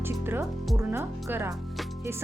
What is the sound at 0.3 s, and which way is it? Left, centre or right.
Speech, centre.